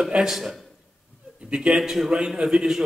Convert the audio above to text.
Asa. He began to reign over Israel.